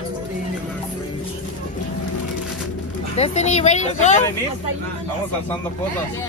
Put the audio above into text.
Destiny, you ready to go? Estamos alzando cosas.